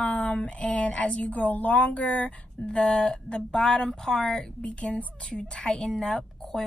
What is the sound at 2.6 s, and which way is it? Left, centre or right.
A woman's voice, centre.